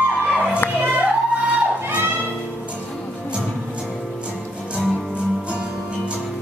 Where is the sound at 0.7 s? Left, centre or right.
Right.